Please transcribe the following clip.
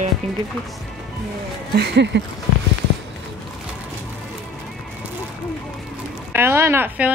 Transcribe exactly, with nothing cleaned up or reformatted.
I can give you. Yeah. Ella, not feeling.